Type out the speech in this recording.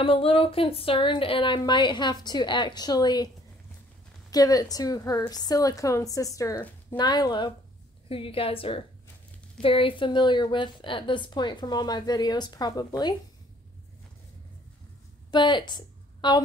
I'm a little concerned, and I might have to actually give it to her silicone sister, Nylah, who you guys are very familiar with at this point from all my videos probably. But I'll